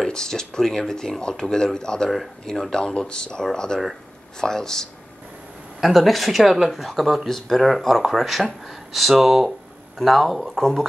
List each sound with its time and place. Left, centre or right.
0.0 s speech: centre
5.8 s speech: centre